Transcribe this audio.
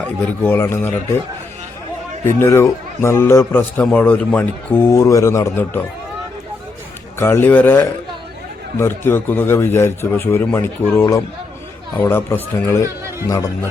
ഇവർ ഗോളാണെന്ന് പറഞ്ഞിട്ട് പിന്നൊരു നല്ലൊരു പ്രശ്നം അവിടെ ഒരു മണിക്കൂർ വരെ നടന്നു കേട്ടോ. കളി വരെ നിർത്തി വെക്കുന്നൊക്കെ വിചാരിച്ചു, പക്ഷെ ഒരു മണിക്കൂറോളം അവിടെ പ്രശ്നങ്ങൾ നടന്നു.